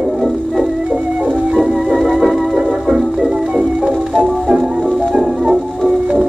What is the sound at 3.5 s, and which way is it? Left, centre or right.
Music, right.